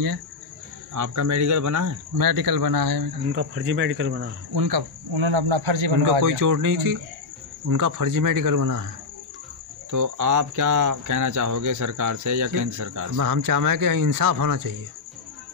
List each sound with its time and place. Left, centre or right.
0.9 s speech: right
3.3 s speech: right
4.6 s speech: right
6.0 s speech: right
9.8 s speech: right